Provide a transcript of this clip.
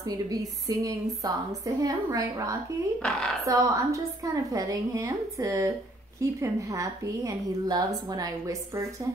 Me to be singing songs to him, right, Rocky? So I'm just kind of petting him to keep him happy, and he loves when I whisper to